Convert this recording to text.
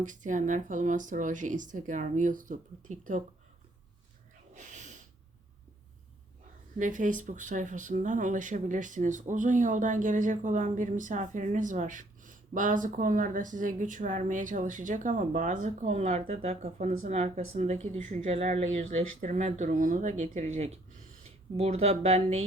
İsteyenler Falım Astroloji, Instagram, YouTube, TikTok ve Facebook sayfasından ulaşabilirsiniz. Uzun yoldan gelecek olan bir misafiriniz var. Bazı konularda size güç vermeye çalışacak ama bazı konularda da kafanızın arkasındaki düşüncelerle yüzleştirme durumunu da getirecek. Burada ben neyi